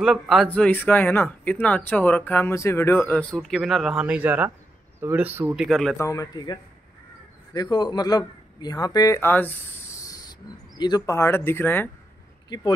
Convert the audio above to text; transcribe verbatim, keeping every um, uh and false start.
मतलब आज जो इसका है ना इतना अच्छा हो रखा है, मुझे वीडियो शूट के बिना रहा नहीं जा रहा, तो वीडियो शूट ही कर लेता हूँ मैं, ठीक है। देखो मतलब यहाँ पे आज ये जो पहाड़ दिख रहे हैं कि।